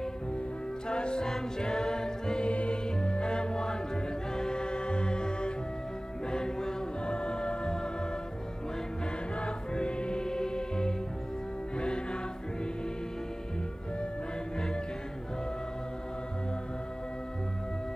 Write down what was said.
Touch them gently and wonder then. Men will love when men are free. Men are free when men can love.